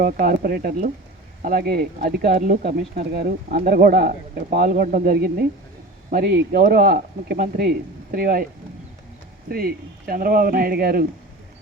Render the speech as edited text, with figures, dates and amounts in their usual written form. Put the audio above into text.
కార్పొరేటర్లు, అలాగే అధికారులు, కమిషనర్ గారు అందరూ కూడా ఇక్కడ పాల్గొనడం జరిగింది. మరి గౌరవ ముఖ్యమంత్రి శ్రీ చంద్రబాబు నాయుడు గారు.